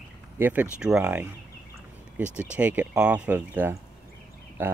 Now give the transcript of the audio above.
If it's dry, is to take it off of the